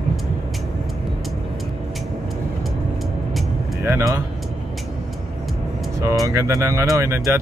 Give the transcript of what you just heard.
Ayan, oh. So ang ganda ng ano, in that.